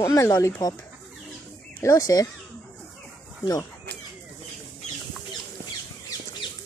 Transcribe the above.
Want my lollipop? Hello, sir. No.